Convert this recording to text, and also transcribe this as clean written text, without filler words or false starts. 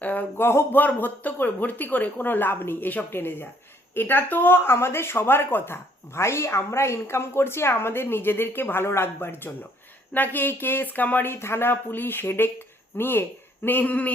গহ্বর ভর্তি করে কোনো লাভ নেই এসব টেনে যা। এটা তো আমাদের সবার কথা ভাই, আমরা ইনকাম করছি আমাদের নিজেদেরকে ভালো রাখবার জন্য, নাকি এই কেস কামারি থানা পুলিশ হেডেক নিয়ে।